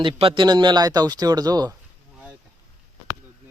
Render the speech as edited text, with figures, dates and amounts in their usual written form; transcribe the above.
ಒಂದು 20 ದಿನದ ಮೇಲೆ ಆಯ್ತು ಔಷಧಿ ಹೊಡೆದು. ಆಯ್ತು.